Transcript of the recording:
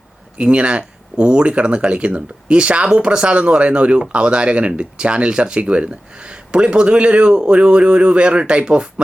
ഇങ്ങനെ ഓടിക്കിടന്ന് കളിക്കുന്നുണ്ട്. ഈ ഷാബു പ്രസാദ് എന്ന് പറയുന്ന ഒരു അവതാരകനുണ്ട് ചാനൽ ചർച്ചയ്ക്ക് വരുന്നത്. പുള്ളി പൊതുവിലൊരു ഒരു ഒരു ഒരു വേറൊരു ടൈപ്പ് ഓഫ്.